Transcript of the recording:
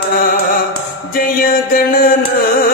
Jaya Ganana.